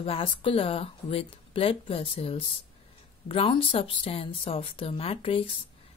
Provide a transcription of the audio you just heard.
Vascular with blood vessels, ground substance of the matrix.